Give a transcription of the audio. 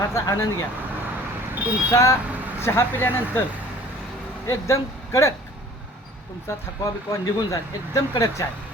चहाचा आनंद घ्या. तुमचा चहा पिल्यानंतर एकदम कडक तुमचा थकवा बिकवा निघून जाईल. एकदम कडक चहा आहे.